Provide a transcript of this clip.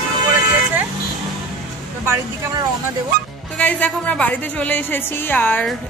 শুরু করে দিয়েছে। তো বাড়ির দিকে আমরা রওনা দেবো। তো গাইজ দেখো আমরা বাড়িতে চলে এসেছি, আর